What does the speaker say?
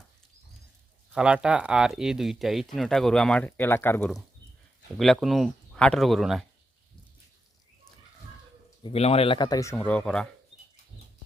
কালাটা আর এই দুইটা, এই তিনটা গরু আমার এলাকার গরু। এগুলা কোনো হাটের গরু না, এগুলো আমার এলাকা থেকে সংগ্রহ করা।